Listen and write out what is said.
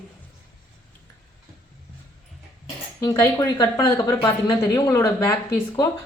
நீங்கள் கைக்குழி கட் பண்ணதுக்கப்புறம் பார்த்தீங்கன்னா தெரியும் உங்களோட பேக் பீஸ்க்கும்.